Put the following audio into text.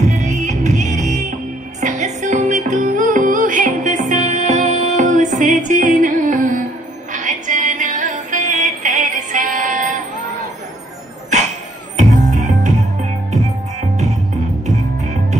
मेरी सांसों में तू है बसा सजना, आ जाना तरसा।